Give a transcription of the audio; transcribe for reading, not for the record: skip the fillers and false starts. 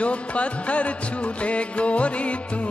जो पत्थर छू ले गोरी तू।